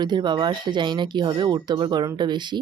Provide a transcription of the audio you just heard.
রিধির বাবা আসলে জানি না কি হবে, ওর তো আবার গরমটা বেশি।